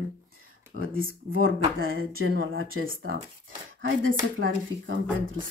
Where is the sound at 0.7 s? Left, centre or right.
Right.